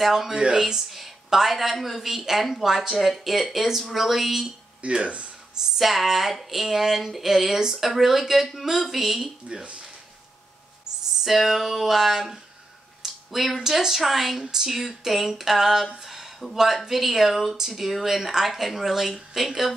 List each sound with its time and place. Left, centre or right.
0.0 s speech: centre
0.3 s speech: right
0.6 s a woman's voice: centre
4.8 s speech: right
5.8 s a woman's voice: centre
9.5 s speech: right
11.2 s a woman's voice: centre